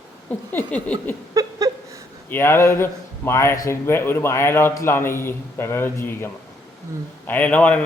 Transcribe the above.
ഇയാളൊരു സിനിമ, ഒരു മായാലോകത്തിലാണ് ഈ പെരേര ജീവിക്കുന്നത്. അതിനെന്നാ പറയുന്നത്?